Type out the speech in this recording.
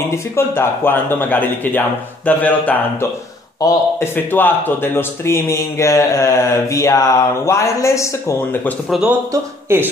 In difficoltà quando magari gli chiediamo davvero tanto. Ho effettuato dello streaming via wireless con questo prodotto e